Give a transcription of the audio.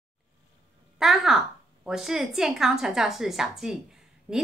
大家好，我是健康传教士小纪。您。